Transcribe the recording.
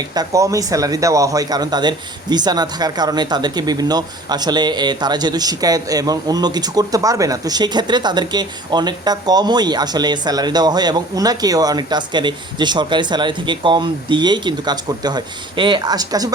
অনেকটা কমই স্যালারি দেওয়া হয়, কারণ তাদের ভিসা না থাকার কারণে তাদেরকে বিভিন্ন আসলে তারা যেহেতু শিকায়ত এবং অন্য কিছু করতে পারবে না, তো সেই ক্ষেত্রে তাদেরকে অনেকটা কমই আসলে স্যালারি দেওয়া হয় এবং উনাকেও অনেকটা আজকের যে সরকারি স্যালারি থেকে কম দিয়েই কিন্তু কাজ করতে হয়। কাশিফ।